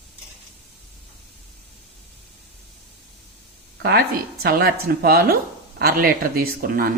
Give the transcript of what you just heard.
కాచి చల్లార్చిన పాలు అర లీటర్ తీసుకున్నాను.